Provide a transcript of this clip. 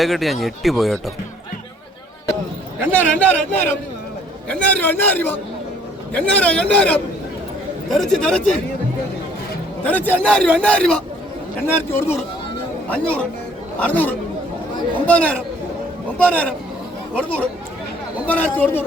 കേട്ട് ഞാൻ ഞെട്ടിപ്പോയി കേട്ടോ. 8000, 8000, 8000, 8000 രൂപ, 8000 രൂപ, 8000, 8000. തെരച്ച് തെരച്ച് തെരച്ച്. 8000 രൂപ, 8000 രൂപ, 8100, 500, 600, 9000, 9100, 9100.